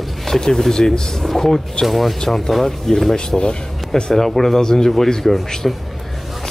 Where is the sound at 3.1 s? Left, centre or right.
Left.